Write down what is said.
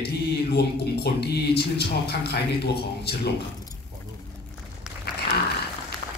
ที่รวมกลุ่มคนที่ชื่นชอบคลั่งไคล้ในตัวของเฉินหลงครับ ค่ะ。